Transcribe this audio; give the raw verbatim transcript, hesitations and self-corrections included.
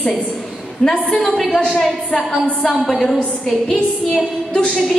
На сцену приглашается ансамбль русской песни «Душегрейка».